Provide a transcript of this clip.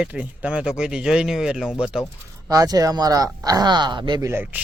Battery તમે તો કોઈ દી જોઈ નહીં હોય એટલે હું બતાવું. આ છે અમારા આ બેબી લાઇટ.